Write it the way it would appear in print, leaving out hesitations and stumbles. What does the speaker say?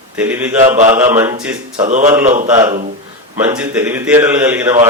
తెలివిగా బాగా మంచి చదువరులు అవుతారు. మంచి తెలివితేటలు కలిగిన.